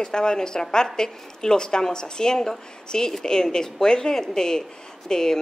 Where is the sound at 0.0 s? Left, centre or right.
Left.